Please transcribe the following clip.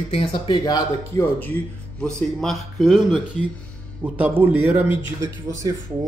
Tem essa pegada aqui, ó, de você ir marcando aqui o tabuleiro à medida que você for.